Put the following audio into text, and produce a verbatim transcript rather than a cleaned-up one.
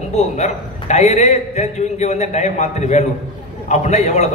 ஒம்பது மணி நேரம் டயரே தேஞ்சு இங்கே வந்து டயர் மாற்றினு வேலூர் அப்படின்னா எவ்வளோ?